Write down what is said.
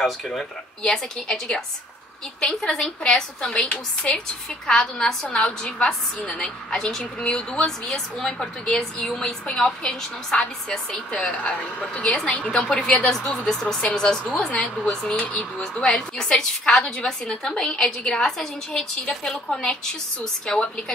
Caso queiram entrar. E essa aqui é de graça. E tem que trazer impresso também o Certificado Nacional de Vacina, né? A gente imprimiu duas vias, uma em português e uma em espanhol, porque a gente não sabe se aceita em português, né? Então, por via das dúvidas, trouxemos as duas, né? Duas minhas e duas do Hélio. E o certificado de vacina também é de graça, a gente retira pelo ConecteSUS, que é o aplicativo.